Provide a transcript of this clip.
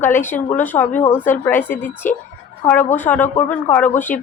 কালেকশনগুলো সবই হোলসেল প্রাইসে দিচ্ছি। ঘরে বসে অর্ডার করবেন, ঘরে বসে।